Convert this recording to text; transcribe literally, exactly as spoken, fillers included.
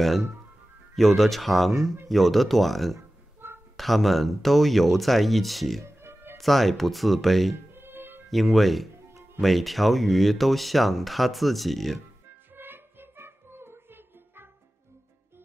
有的长，有的短，它们都游在一起，再不自卑，因为每条鱼都像它自己。